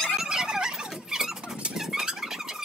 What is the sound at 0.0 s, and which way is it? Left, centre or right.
Squeal, centre.